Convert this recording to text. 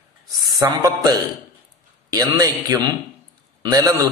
സമ്പത്ത് എന്നേക്കും നിലനിൽക്കും.